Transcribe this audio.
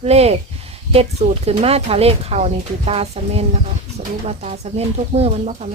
เลขเฮ็ดสูตรขึ้นมาถ้าเลขเขานี่คือตาสะเมนนะคะ สรุปว่าตาสะเมนทุกมือมันบ่ค่ะ